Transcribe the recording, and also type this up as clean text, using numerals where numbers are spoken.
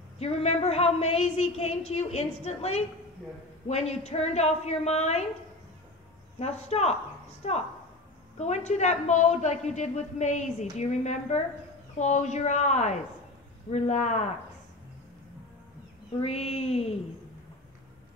Do you remember how Maisie came to you instantly? Yeah. When you turned off your mind? Now stop, stop. Go into that mode like you did with Maisie. Do you remember? Close your eyes. Relax. Breathe.